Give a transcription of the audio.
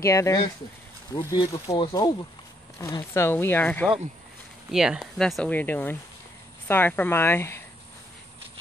Together. Listen, we'll be it before it's over. So we are. Something. Yeah, that's what we're doing. Sorry for my